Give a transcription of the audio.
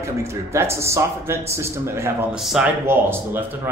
Coming through. That's the Soffit vent system that we have on the side walls, the left and right.